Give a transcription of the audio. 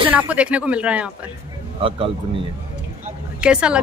आपको देखने को मिल रहा है यहाँ पर? अकल्पनीय। कैसा लग?